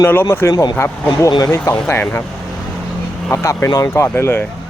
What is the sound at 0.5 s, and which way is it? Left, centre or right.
Speech, left.